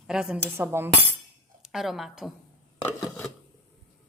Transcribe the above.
Razem ze sobą aromatu.